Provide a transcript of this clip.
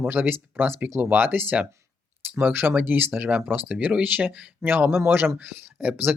Можливість про нас піклуватися. Бо якщо ми дійсно живемо просто віруючи в нього, ми можемо.